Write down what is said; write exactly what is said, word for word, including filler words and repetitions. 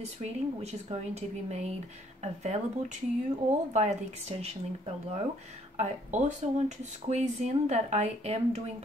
This reading, which is going to be made available to you all via the extension link below. I also want to squeeze in that I am doing